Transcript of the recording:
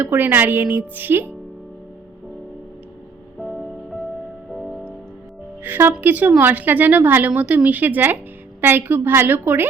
করে নাড়িয়ে নিচ্ছি। সব কিছু মশলা যেন ভালো মতো মিশে যায়, তাই খুব ভালো করে